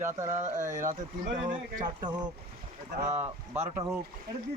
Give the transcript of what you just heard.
রাতে 3টা হোক, 4টা হোক, 12টা হোক।